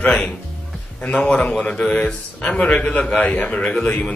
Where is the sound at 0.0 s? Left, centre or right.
Left.